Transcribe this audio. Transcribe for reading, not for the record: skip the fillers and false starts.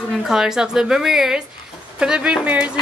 We're gonna call ourselves the Vermeers. From the Vermeers.